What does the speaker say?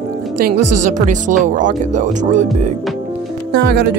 I think this is a pretty slow rocket though, it's really big. Now I gotta do